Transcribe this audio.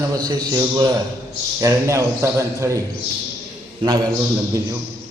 ಬಸವ ಶಿವಗಳ ಎರಡನೇ ಅವತಾರ ಅಂಥೇಳಿ ನಾವೆಲ್ಲರೂ ನಂಬಿದೆವು.